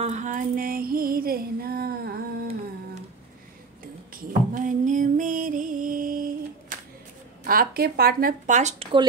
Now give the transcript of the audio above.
वहाँ नहीं रहना, दुखी मन मेरे। आपके पार्टनर पास्ट को।